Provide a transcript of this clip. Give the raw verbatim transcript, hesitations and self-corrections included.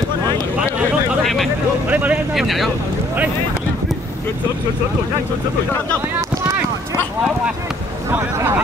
Em nhảy không? Chuyển sớm, chuyển sớm, đổi nhanh, chuyển sớm, đổi nhanh.